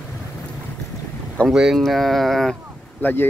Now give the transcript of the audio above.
Công viên là gì?